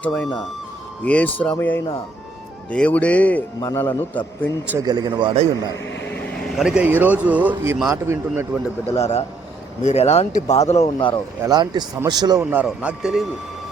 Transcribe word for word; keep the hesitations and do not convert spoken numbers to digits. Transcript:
కష్టమైనా, ఏ శ్రమ అయినా దేవుడే మనలను తప్పించగలిగిన వాడై ఉన్నాడు. కనుక ఈరోజు ఈ మాట వింటున్నటువంటి బిడ్డలారా, మీరు ఎలాంటి బాధలో ఉన్నారో, ఎలాంటి సమస్యలో ఉన్నారో నాకు తెలియదు.